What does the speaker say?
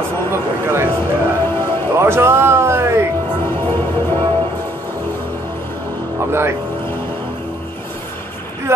そううまくはいかないですね。よいしょーい。危ない。う